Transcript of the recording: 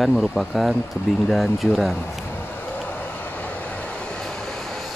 Merupakan tebing dan jurang.